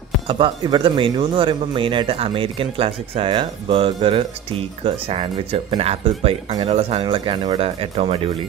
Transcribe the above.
അപ്പോൾ ഇവിടുത്തെ മെനു എന്ന് പറയുമ്പോൾ മെയിനായിട്ട് അമേരിക്കൻ ക്ലാസിക്സ് ആയ burger, steak, sandwich, പിന്നെ ആപ്പിൾ പൈ അങ്ങനെയുള്ള സാധനങ്ങളൊക്കെയാണ് ഇവിടെ ഏറ്റവും അടിപൊളി.